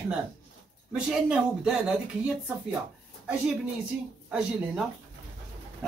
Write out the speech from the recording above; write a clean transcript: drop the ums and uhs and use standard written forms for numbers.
الحمام، ماشي انه بدال، هذيك هي التصفية. اجي بنيتي، اجي لهنا.